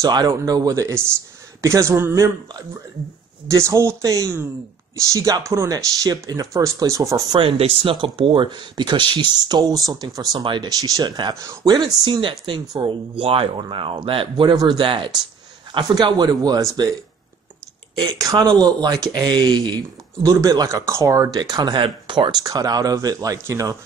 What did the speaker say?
So I don't know whether it's because remember this whole thing, she got put on that ship in the first place with her friend. They snuck aboard because she stole something from somebody that she shouldn't have. We haven't seen that thing for a while now. That whatever that, I forgot what it was, but it kind of looked like a little bit like a card that kind of had parts cut out of it, like, you know.